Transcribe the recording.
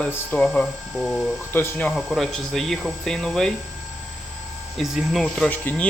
З того, бо хтось в нього, коротше, заїхав цей новий і зігнув трошки ніж.